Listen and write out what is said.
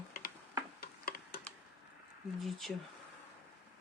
Widzicie.